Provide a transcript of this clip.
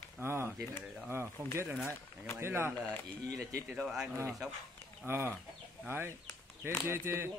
Không chết rồi đó. Không chết rồi đấy. Thế là ý là chết rồi đó, ai người sống. Đấy. Thế.